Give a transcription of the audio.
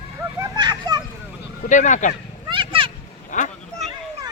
कुठे माकड? हा?